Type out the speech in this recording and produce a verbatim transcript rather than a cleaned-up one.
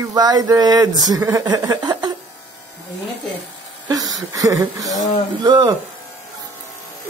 Bye, Dreads! Mainit eh. Hello!